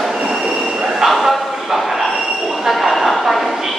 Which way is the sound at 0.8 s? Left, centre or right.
Centre.